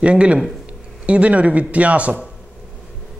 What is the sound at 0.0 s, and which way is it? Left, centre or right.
Speech, right.